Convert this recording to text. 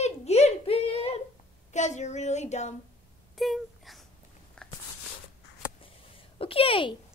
Guinea pig, because you're really dumb. Ding. Okay.